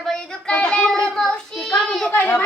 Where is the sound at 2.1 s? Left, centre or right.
Left.